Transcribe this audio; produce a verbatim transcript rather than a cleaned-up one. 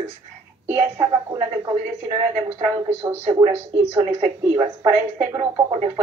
Y estas vacunas del COVID diecinueve han demostrado que son seguras y son efectivas. Para este grupo, porque fue